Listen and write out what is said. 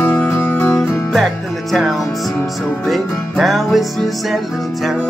Back then the town seemed so big, now it's just that little town.